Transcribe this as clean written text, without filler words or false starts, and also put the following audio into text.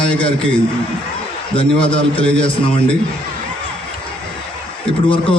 గారికి ధన్యవాదాలు తెలియజేస్తున్నామండి. ఇప్పటి వరకు.